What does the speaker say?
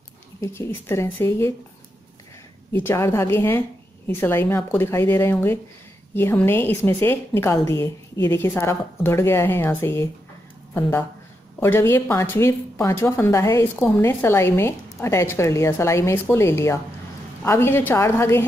देखिए इस तरह से ये चार धागे हैं, ये सिलाई में आपको दिखाई दे रहे होंगे, ये हमने इसमें से निकाल दिए। ये देखिए सारा उधड़ गया है यहाँ से ये फंदा। और जब ये पांचवा फंदा है इसको हमने सिलाई में अटैच कर लिया, सिलाई में इसको ले लिया। अब ये जो चार धागे हैं।